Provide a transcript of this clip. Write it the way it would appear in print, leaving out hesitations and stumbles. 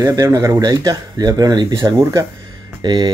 Le voy a pegar una carburadita, le voy a pegar una limpieza al burka.